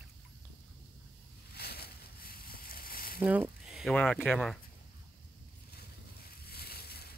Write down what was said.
No. It went on camera.